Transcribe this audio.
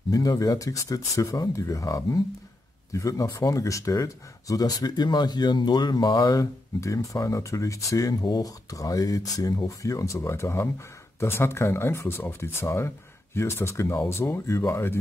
Minderwertigste Ziffer, die wir haben, die wird nach vorne gestellt, sodass wir immer hier 0 mal, in dem Fall natürlich 10 hoch 3, 10 hoch 4 und so weiter haben. Das hat keinen Einfluss auf die Zahl. Hier ist das genauso, überall die